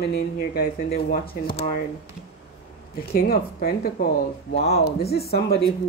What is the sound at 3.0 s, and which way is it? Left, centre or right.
Speech, left.